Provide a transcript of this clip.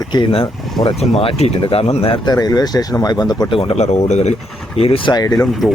ചെയ്യുന്ന കുറച്ച് മാറ്റിയിട്ടുണ്ട്. കാരണം നേരത്തെ റെയിൽവേ സ്റ്റേഷനുമായി ബന്ധപ്പെട്ടുകൊണ്ടുള്ള റോഡുകളിൽ ഇരു സൈഡിലും